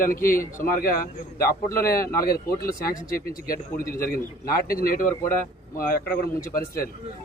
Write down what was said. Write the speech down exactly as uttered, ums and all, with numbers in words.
దానికి సుమారుగా అప్పట్లోనే నాలుగైదు కోట్లు శాంక్షన్ చేపించి గడ్డ పూర్తి తీయడం జరిగింది. నాటి నుంచి నేటి వరకు కూడా ఎక్కడ కూడా ముంచే పరిస్థితి లేదు.